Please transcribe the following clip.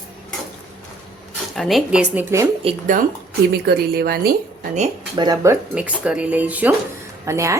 અને ગેસની ફ્લેમ એકદમ ધીમી કરી લેવાની અને બરાબર મિક્સ કરી લઈશું. અને આ